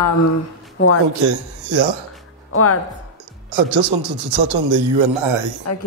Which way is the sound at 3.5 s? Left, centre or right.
Right.